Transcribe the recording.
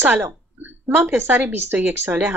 سلام، من پسر 21 ساله.